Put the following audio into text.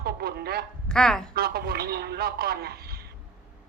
พ่อบุญเด้อ ค่ะ มาพ่อบุญรอบก่อนน่ะ